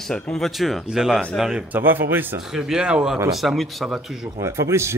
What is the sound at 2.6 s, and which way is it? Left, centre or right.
Speech, centre.